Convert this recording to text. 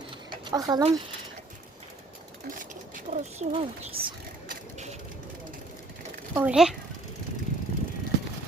Bakalım. Bisiklet burası ama neyse. Öyle.